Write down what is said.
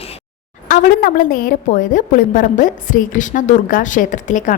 അവിടെ നമ്മൾ നേരെ പോയത് പുളിമ്പറമ്പ് ശ്രീകൃഷ്ണ ദുർഗാ ക്ഷേത്രത്തിലേക്കാണ്.